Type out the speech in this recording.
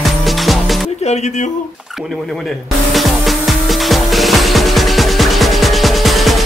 Teker gidiyor. O ne, o ne, o ne?